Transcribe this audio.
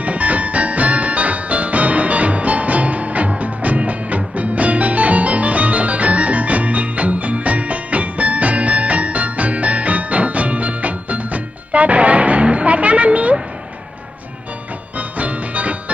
Tata. Tata mummy.